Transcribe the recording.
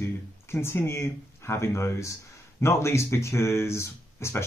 To continue having those, not least because, especially